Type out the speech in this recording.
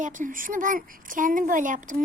Yaptım. Şunu ben kendim böyle yaptım.